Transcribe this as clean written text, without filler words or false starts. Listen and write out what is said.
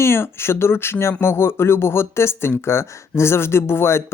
Що доручення мого любого тестенька не завжди бувають.